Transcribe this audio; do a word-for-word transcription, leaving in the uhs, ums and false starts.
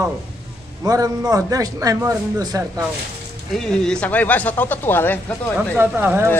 Mora no Nordeste, mas mora no meu sertão. Isso, agora ele vai soltar o tatuado, né? Canta. Vamos soltar, vai.